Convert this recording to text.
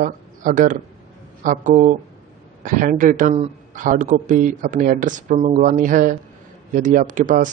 अगर आपको hand written hard copy अपने एड्रेस पर मंगवानी है, यदि आपके पास।